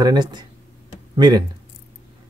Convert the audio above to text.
En este. Miren.